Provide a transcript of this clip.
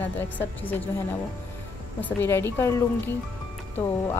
अदरक सब चीज़ें जो है ना वो मैं सभी रेडी कर लूँगी। तो।